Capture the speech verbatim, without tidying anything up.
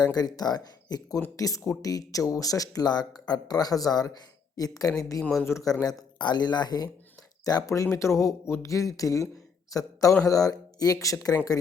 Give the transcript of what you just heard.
शेतकऱ्यांकरिता एकोणतीस कोटी चौसष्ट लाख अठरा हजार इतका निधी मंजूर करण्यात आलेला आहे. त्यापुढील मित्र हो, उदगीर येथील सत्तावन्न हजार एक शेतकऱ्यांकरिता.